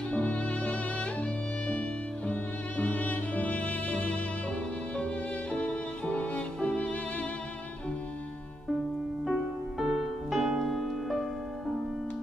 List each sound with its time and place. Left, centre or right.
0.1 s violin: left
1.7 s music: left
4.9 s violin: left
9.2 s music: centre